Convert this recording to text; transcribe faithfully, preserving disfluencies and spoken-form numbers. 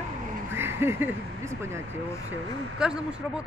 Без понятия вообще. Ну, каждому ж работа.